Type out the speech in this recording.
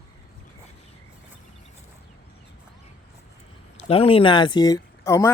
หลังนี้น่าสิเอามา